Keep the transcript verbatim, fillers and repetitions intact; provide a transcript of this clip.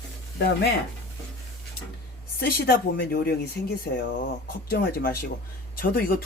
그 다음에 쓰시다 보면 요령이 생기세요. 걱정하지 마시고. 저도 이거.